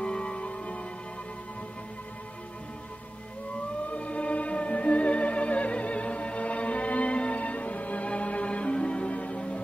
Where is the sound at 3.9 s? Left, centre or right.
Left.